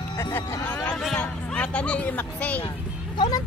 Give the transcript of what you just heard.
Ata ni Maksay. Ikaw nang.